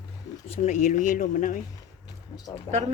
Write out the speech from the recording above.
Sa na yelo-yelo man na eh. Masaba.